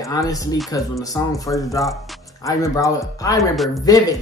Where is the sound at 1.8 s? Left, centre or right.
Centre.